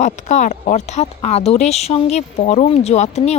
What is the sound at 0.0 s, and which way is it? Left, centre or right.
Speech, left.